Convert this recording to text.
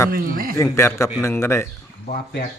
หนึ่งไหม วิ่ง 8 กับ 1 ก็ได้ บ่ 8